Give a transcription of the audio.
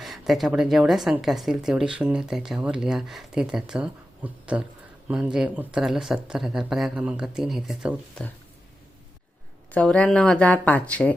त्याच्यापुढे जेवढ्या संख्या असतील तेवढी शून्य त्याच्यावर लिहा, ते त्याचं उत्तर. म्हणजे उत्तर आलं 70,000. पर्याय क्रमांक 3 हे त्याचं उत्तर. 94,500.